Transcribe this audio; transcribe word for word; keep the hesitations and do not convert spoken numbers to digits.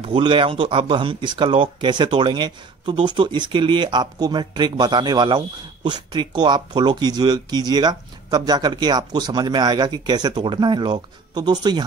भूल गया हूं, तो अब हम इसका लॉक कैसे तोड़ेंगे। तो दोस्तों इसके लिए आपको मैं ट्रिक बताने वाला हूं, उस ट्रिक को आप फॉलो कीजिए कीजिएगा तब जाकर के आपको समझ में आएगा कि कैसे तोड़ना है लॉक। तो दोस्तों यहाँ।